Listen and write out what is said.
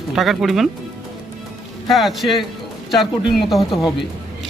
টাকার পরিমাণ? হ্যাঁ, সে 4 কোটির মতো হয়তো হবে।